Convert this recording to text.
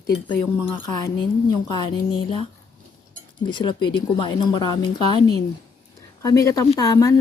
Pa yung mga kanin, yung kanin nila. Hindi sila pwedeng kumain ng maraming kanin. Kami katamtaman.